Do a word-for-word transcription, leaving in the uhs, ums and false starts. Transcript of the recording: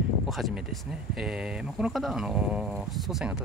をはじめですね、えーまあ、この方はあの祖先が